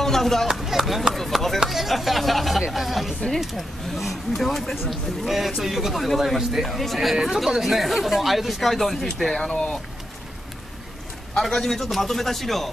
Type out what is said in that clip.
名札を。ということでございまして、ちょっとですね、この会津街道についてあらかじめちょっとまとめた資料。